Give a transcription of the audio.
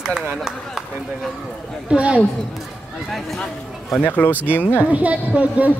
12. Kanya close game nga. 2 shots for jersey.